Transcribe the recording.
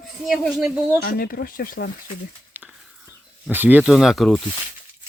Снігу ж не було. А не проще шланг сюди? Світу накрутить.